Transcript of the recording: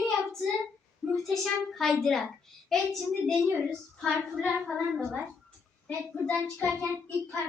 Yaptığı muhteşem kaydırak. Evet, şimdi deniyoruz. Parkurlar falan da var. Evet, buradan çıkarken ilk parkur.